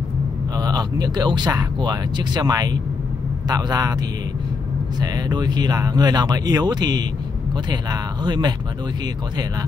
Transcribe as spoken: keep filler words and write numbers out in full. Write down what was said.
ở những cái ống xả của chiếc xe máy tạo ra thì sẽ đôi khi là người nào mà yếu thì có thể là hơi mệt và đôi khi có thể là.